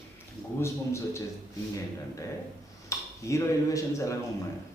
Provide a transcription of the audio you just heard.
Goose bumps వచ్చే thing ఏంటంటే, hero elevations ఎలాగ ఉన్నాయి.